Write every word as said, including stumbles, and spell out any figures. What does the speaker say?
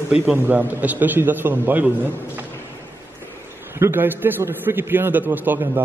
Paper on the ground, especially that's from the Bible, man. Look guys, this was the freaky piano that I was talking about.